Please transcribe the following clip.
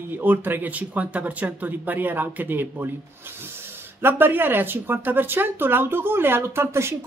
oltre che il 50% di barriera anche deboli. La barriera è al 50%, l'autocall è all'85%.